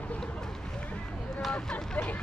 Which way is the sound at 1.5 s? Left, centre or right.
Left.